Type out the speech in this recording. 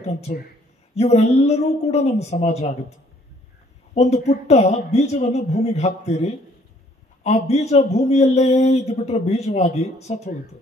ಇವರೆಲ್ಲರೂ ಕೂಡ ನಮ್ಮ ಸಮಾಜ ಆಗುತ್ತೆ. ಒಂದು ಪುಟ್ಟ ಬೀಜವನ್ನು ಭೂಮಿಗೆ ಹಾಕ್ತೀರಿ, ಆ ಬೀಜ ಭೂಮಿಯಲ್ಲೇ ಇದ್ದುಬಿಟ್ರೆ ಬೀಜವಾಗಿ ಸತ್ತು ಹೋಗುತ್ತೆ.